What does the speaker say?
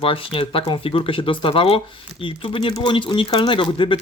Właśnie taką figurkę się dostawało i tu by nie było nic unikalnego, gdyby